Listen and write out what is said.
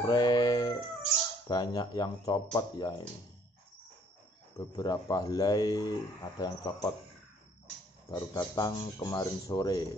Banyak yang copot ya ini. Beberapa helai ada yang copot. Baru datang kemarin sore.